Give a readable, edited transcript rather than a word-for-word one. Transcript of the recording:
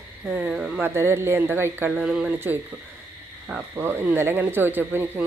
മധുരമല്ലേ, എന്താ കഴിക്കാനുള്ളതെന്ന് ഇങ്ങനെ ചോദിക്കും. അപ്പോൾ ഇന്നലെ ഇങ്ങനെ ചോദിച്ചപ്പോൾ എനിക്ക്.